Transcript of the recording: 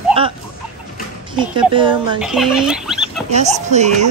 Peekaboo monkey. Yes, please.